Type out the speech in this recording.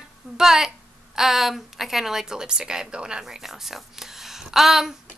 But I kind of like the lipstick I have going on right now. So,